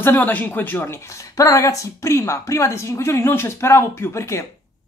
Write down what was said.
Lo sapevo da 5 giorni. Però ragazzi, prima dei 5 giorni non ci speravo più, perché?